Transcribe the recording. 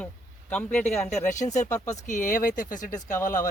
కంప్లీట్గా అంటే రెసిడెన్షియల్ పర్పస్కి ఏవైతే ఫెసిలిటీస్ కావాలో.